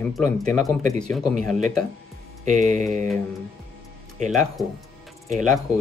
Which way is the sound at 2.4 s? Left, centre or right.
Right.